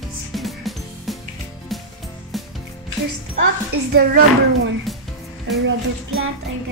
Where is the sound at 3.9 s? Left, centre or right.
Right.